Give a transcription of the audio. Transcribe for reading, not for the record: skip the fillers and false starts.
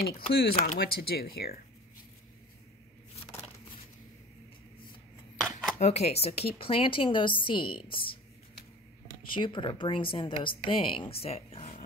Any clues on what to do here? Okay, so keep planting those seeds. Jupiter brings in those things that